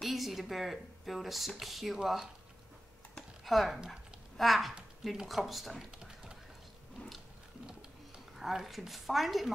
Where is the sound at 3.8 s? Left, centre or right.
Centre.